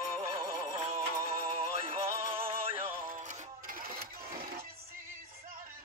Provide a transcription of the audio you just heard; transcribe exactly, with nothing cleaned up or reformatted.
وای.